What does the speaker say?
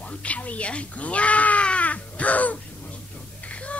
Carry you.